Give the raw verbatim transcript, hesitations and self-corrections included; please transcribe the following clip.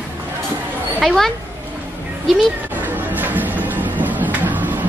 I want. Gimme.